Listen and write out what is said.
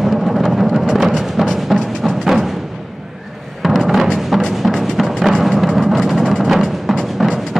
(no speech)